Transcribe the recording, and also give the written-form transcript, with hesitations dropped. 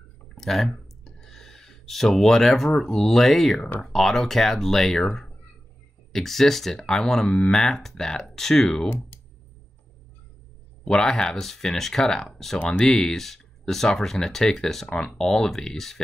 Okay. So whatever layer, AutoCAD layer existed, I want to map that to what I have as finished cutout. So on these, the software is going to take this on all of these.